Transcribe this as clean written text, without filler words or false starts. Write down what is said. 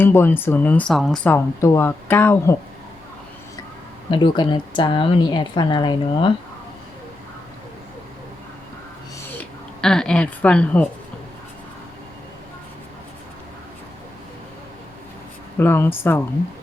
บน 012 2 ตัว 96 มาดูกันนะจ๊ะ วันนี้แอดฟันอะไรเนาะ อ่ะแอดฟัน 6 ลอง 2